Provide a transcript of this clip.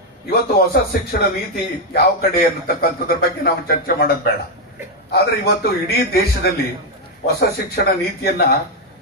ಇವತ್ತು ಹೊಸ ಶಿಕ್ಷಣ ನೀತಿ ಯಾವ ಕಡೆ ಅನ್ನತಕ್ಕಂಥದ್ರ ಬಗ್ಗೆ ನಾವು ಚರ್ಚೆ ಮಾಡೋದು ಬೇಡ. ಆದ್ರೆ ಇವತ್ತು ಇಡೀ ದೇಶದಲ್ಲಿ ಹೊಸ ಶಿಕ್ಷಣ ನೀತಿಯನ್ನ